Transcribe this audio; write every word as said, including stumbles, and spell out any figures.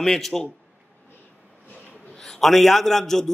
તમે છો. અને યાદ રાખજો.